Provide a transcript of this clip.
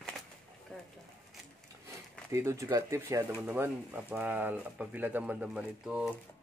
Jadi itu juga tips ya teman-teman, apabila teman-teman itu.